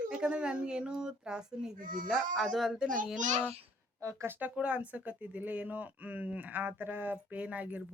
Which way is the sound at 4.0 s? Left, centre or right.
Right.